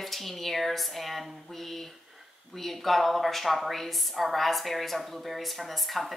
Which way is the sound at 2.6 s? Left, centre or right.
Centre.